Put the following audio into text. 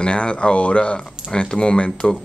Ahora, en este momento,